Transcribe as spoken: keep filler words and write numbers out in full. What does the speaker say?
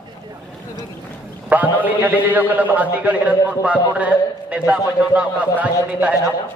बानोली जली जो क्लब हाथीगढ़ हिरनपुर पाकुड़ रे नेता बचोना का प्राइज मनी तहना।